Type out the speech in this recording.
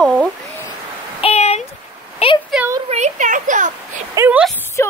And it filled right back up. It was so